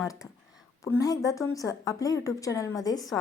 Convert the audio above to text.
पुन्हा एकदा तुमचं आपल्या यूट्यूब चॅनलमध्ये स्वागत.